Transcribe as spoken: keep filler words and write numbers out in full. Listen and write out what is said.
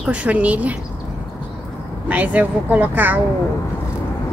Cochonilha. Mas eu vou colocar o...